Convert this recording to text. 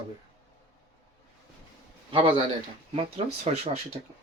ভাবা যায় না এটা, মাত্র 680 টাকা।